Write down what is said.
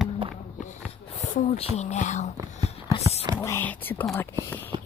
4G now. I swear to God.